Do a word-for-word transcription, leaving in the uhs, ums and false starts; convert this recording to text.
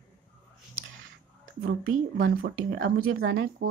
Rupee one forty. अब मुझे बताना है।